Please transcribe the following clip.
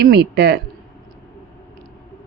Metre.